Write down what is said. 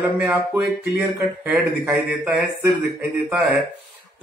में आपको एक clear cut head दिखाई देता है, सिर दिखाई देता है।